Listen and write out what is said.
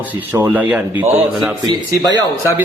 Si Shola yan. Dito Oo, yan hanapin. Si Bayaw, sabi.